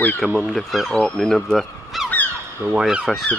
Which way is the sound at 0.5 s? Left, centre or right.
Centre.